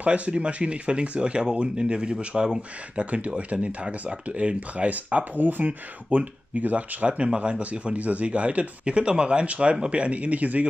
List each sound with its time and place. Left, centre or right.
0.0 s speech: right
3.1 s speech: right